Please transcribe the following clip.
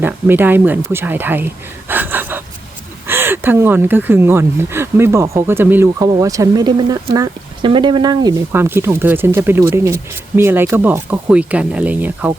อะไม่ได้เหมือนผู้ชายไทย ถ้างอนก็คืองอน ไม่บอกเขาก็จะไม่รู้เขาบอกว่าฉันไม่ได้มานั่งนะฉันไม่ได้มานั่งอยู่ในความคิดของเธอ ฉันจะไปรู้ได้ไง มีอะไรก็บอกก็คุยกันอะไรเงี้ยเขา